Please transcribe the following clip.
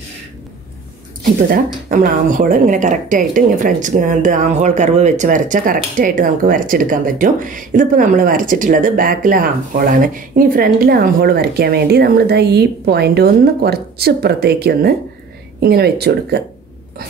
ഇപ്പോൾ ഇതാ നമ്മൾ ആം ഹോൾ ഇങ്ങനെ കറക്റ്റായിട്ട് ഇങ്ങനെ ഫ്രഞ്ച് ഇത് arm hole curve വെച്ച് വരച്ചാൽ കറക്റ്റായിട്ട് നമുക്ക് വരച്ചെടുക്കാൻ പറ്റും. ഇതിപ്പോൾ നമ്മൾ വരച്ചിട്ടുള്ളത് ബാക്കിലെ ആം ഹോളാണ്. ഇനി ഫ്രണ്ടിലെ ആം ഹോൾ വരയ്ക്കാൻ വേണ്ടി നമ്മളിതാ ഈ പോയിന്റ് ഒന്ന് കുറച്ച് ഇപ്പുറത്തേക്കൊന്ന് ഇങ്ങനെ വെച്ച് കൊടുക്കുക.